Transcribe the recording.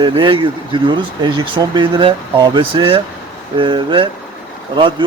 Neye giriyoruz? Enjeksiyon beynine, ABS'ye ve radyo.